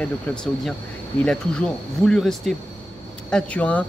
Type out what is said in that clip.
Au club saoudien. Il a toujours voulu rester à Turin.